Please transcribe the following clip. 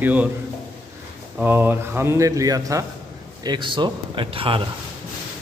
और हमने लिया था 118।